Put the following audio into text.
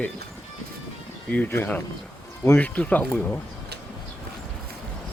이유 중에 하나입니다. 음식도 싸고요.